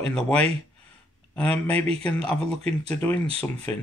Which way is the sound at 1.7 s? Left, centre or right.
Centre.